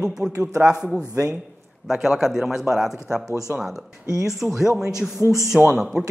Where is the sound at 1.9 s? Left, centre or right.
Centre.